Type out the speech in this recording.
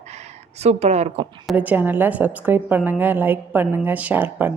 சூப்பராக இருக்கும். என்னோடய சேனலை சப்ஸ்கிரைப் பண்ணுங்கள், லைக் பண்ணுங்கள், ஷேர் பண்ணுங்கள்.